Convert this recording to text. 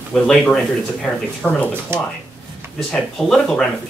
When labor entered its apparently terminal decline. This had political ramifications.